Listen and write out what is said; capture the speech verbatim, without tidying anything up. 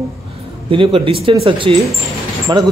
దీని యొక్క డిస్టెన్స్ వచ్చి మనకు.